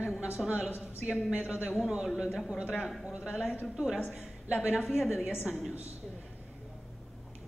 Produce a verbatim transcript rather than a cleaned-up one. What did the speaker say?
En una zona de los cien metros de uno, lo entras por otra, por otra de las estructuras, la pena fija es de diez años.